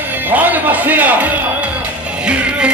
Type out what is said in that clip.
Hadi Masina.